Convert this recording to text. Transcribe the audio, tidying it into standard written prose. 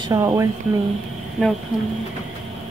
Shot with me. No, come here.